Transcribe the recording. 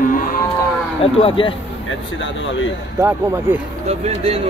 É tu aqui, é? É do cidadão ali. Tá como aqui? Tá vendendo.